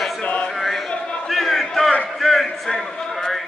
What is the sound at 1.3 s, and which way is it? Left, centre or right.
Crowd, centre.